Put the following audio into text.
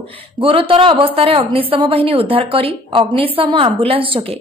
ଗୁରୁତର ଅବସ୍ଥାରେ ଅଗ୍ନିଶମ ବାହିନୀ ଉଦ୍ଧାର କରି ଅଗ୍ନିଶମ ଆମ୍ବୁଲାନ୍ସ ଯୋଗେ।